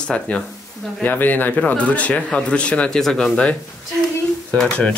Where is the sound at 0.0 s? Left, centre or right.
Centre.